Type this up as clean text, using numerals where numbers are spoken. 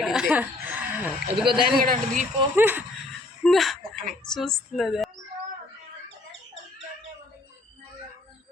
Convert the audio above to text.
అదిగో దాని కూడా అంటే దీపో. చూస్తున్నది.